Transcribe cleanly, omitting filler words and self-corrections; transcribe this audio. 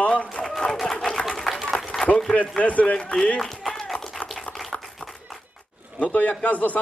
Konkretne syrenki. No to jak kazdô.